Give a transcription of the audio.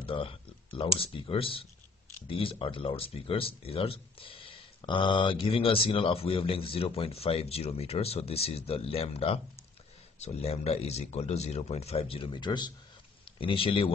The loudspeakers. These are the loudspeakers. These are giving a signal of wavelength 0.50 meters. So this is the lambda. So lambda is equal to 0.50 meters. Initially